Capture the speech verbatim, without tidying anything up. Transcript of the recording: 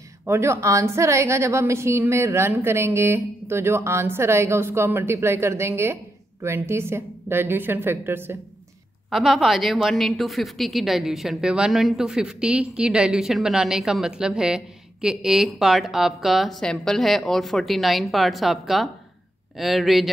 और जो आंसर आएगा जब आप मशीन में रन करेंगे तो जो आंसर आएगा उसको आप मल्टीप्लाई कर देंगे ट्वेंटी से, डाइल्यूशन फैक्टर से। अब आप आ जाएं one into fifty की डाइल्यूशन पे। One into fifty की डाइल्यूशन बनाने का मतलब है कि एक पार्ट आपका सैंपल है और forty nine parts आपका।